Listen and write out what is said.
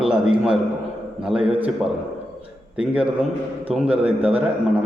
அதிகமாக இருக்கும். நல்லா யோசிச்சு பாருங்கள். திங்கிறதும் தூங்குறதையும் தவிர நம்ம.